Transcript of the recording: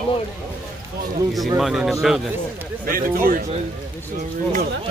Easy money in the building.